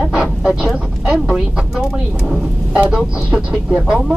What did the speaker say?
Adjust and breathe normally. Adults should fix their own.